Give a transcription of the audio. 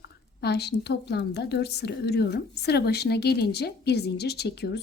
Ben şimdi toplamda 4 sıra örüyorum. Sıra başına gelince bir zincir çekiyoruz.